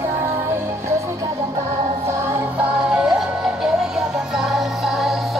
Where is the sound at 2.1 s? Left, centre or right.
Right.